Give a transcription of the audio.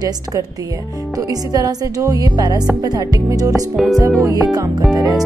Rest करती है। तो इसी तरह से जो ये पैरासिम्पैथेटिक में जो रिस्पॉन्स है वो ये काम करता है, रेस्ट।